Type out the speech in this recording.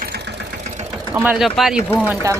અમારે જો પારી ભોવન કામ.